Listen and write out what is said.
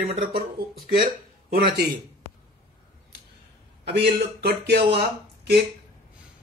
पर स्क्वायर होना चाहिए। अभी ये कट किया हुआ केक।